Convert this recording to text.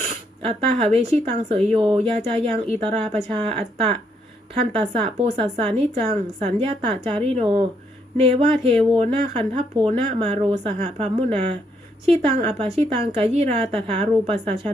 Attā have jitaṃ seyyo, yā cāyaṃ itarā pajā, attadantassa posassa, niccaṃ saññatacārino. Neva devo na gandhabbo, na māro saha brahmunā, jitaṃ apajitaṃ kayirā, tathārūpassa.